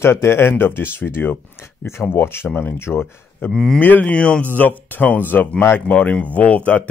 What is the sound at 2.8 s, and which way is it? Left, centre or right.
Speech, left.